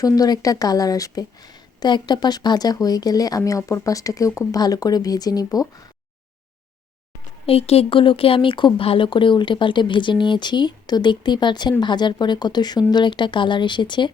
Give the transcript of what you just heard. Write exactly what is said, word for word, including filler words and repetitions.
সুন্দর একটা কালার আসবে। তো একটা পাশ ভাজা হয়ে গেলে আমি অপর পাশটাকেও খুব ভালো করে ভেজে নিব। এই কেকগুলোকে আমি খুব ভালো করে উল্টে পাল্টে ভেজে নিয়েছি। তো দেখতেই পাচ্ছেন ভাজার পরে কত সুন্দর একটা কালার এসেছে।